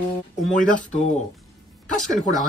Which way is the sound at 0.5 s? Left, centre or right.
Left.